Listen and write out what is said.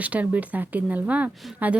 Crystal beads ಹಾಕಿದ್ನಲ್ವ, ಅದು.